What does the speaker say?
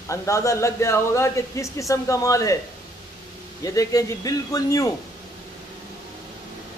अंदाज़ा लग गया होगा कि किस किस्म का माल है। ये देखें जी, बिल्कुल न्यू।